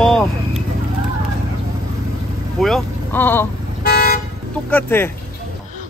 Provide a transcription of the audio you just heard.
보여? 어. 똑같아.